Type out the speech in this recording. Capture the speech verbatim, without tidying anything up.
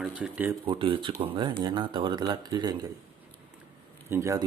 மடித்து டேப் போட்டு வச்சுக்கோங்க. ஏன்னா தவறுதலாக கீழே எங்கே எங்கேயாவது.